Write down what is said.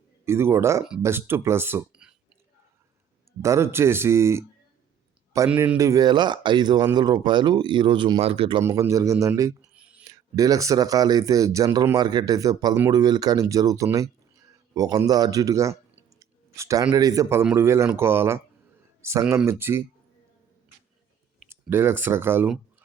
ఇది కూడా best plus. ధర వచ్చేసి 12,500 రూపాయలు ఈరోజు మార్కెట్లో అమ్మకం జరిగిందండి. డీలక్స్ రకాలు అయితే జనరల్ మార్కెట్ అయితే 13,000 కానీ జరుగుతున్నాయి. ఒక 100 అటు ఇటుగా. స్టాండర్డ్ అయితే 13,000 అనుకోవాలా. సంగం మిర్చి డీలక్స్ రకాలు.